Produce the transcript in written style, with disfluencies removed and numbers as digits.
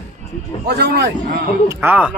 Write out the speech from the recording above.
हाँ।